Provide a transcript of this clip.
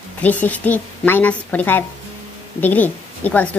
360 minus 45 degree equals to.